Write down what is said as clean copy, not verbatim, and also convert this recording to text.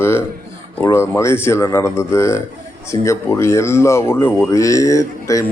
மலேசியாவில் நடந்தது, சிங்கப்பூர், எல்லா ஊர்லேயும் ஒரே டைம்.